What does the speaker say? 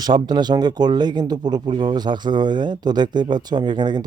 সাবধানের সঙ্গে করলেই কিন্তু পুরোপুরিভাবে সাকসেস হয়ে যায়। তো দেখতেই পাচ্ছ আমি এখানে কিন্তু।